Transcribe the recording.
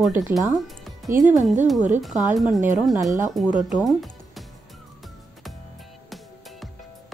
போட்டுக்கலாம். இது வந்து ஒரு 1/4 மணி நேரம் நல்லா ஊறட்டும்.